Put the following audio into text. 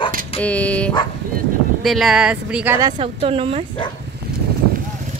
De las brigadas autónomas.